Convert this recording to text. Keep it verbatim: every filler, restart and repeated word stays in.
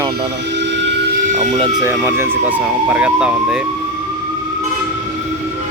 ఉంటాను. Ambulance emergency కోసం పరిగెత్తా ఉంది.